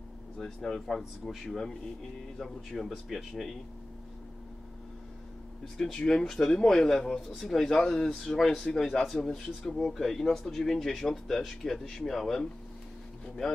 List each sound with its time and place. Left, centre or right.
0.4 s a man's voice: centre
5.8 s a man's voice: centre